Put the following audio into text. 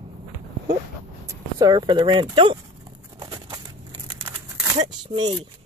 Sorry for the rant. Don't touch me.